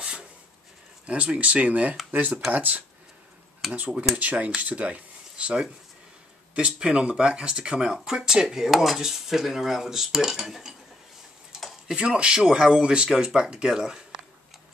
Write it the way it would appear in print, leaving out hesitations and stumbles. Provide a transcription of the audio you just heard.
And as we can see in there, there's the pads, and that's what we're going to change today. So this pin on the back has to come out. Quick tip here while I'm just fiddling around with the split pin. If you're not sure how all this goes back together,